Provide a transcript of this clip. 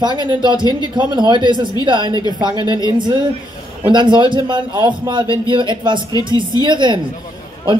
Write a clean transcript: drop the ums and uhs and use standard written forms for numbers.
Gefangenen dorthin gekommen. Heute ist es wieder eine Gefangeneninsel. Und dann sollte man auch mal, wenn wir etwas kritisieren und